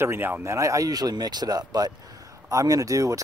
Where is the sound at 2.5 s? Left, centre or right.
Right.